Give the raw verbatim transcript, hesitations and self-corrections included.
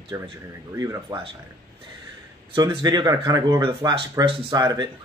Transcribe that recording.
Derringer hearing, or even a flash hider. So in this video, I'm gonna kinda go over the flash suppression side of it.